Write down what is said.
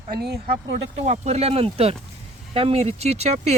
आणि हा प्रोडक्ट वापरल्यानंतर त्या मिरचीच्या.